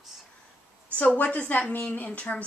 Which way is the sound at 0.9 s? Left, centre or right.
Left.